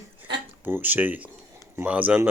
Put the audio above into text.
Bu şey mağazanın.